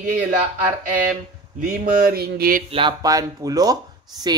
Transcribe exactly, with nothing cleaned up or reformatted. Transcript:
Dia ialah R M lima ringgit lapan puluh sen.